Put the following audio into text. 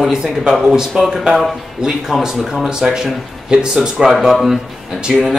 What you think about what we spoke about, leave comments in the comment section, hit the subscribe button, and tune in.